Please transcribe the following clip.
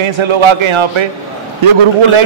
कहीं से लोग आके यहाँ पे, ये गुरुकुल है।